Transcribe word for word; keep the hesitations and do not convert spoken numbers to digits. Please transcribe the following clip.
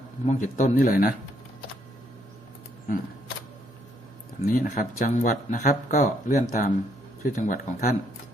ม่วงเจ็ดต้นนี่เลยนะ อืม แบบนี้นะครับ จังหวัดนะครับ ก็เลื่อนตามชื่อจังหวัดของท่าน